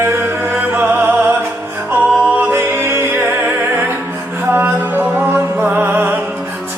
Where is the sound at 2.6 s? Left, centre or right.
Right.